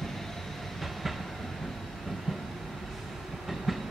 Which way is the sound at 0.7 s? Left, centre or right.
Centre.